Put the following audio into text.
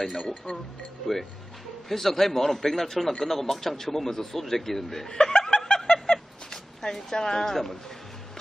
다닌다고? 어. 왜? 헬스장 다니면 뭐하노? 백날 철날 끝나고 막창 처먹으면서 소주 제끼는데. 아니, 있잖아. 진짜.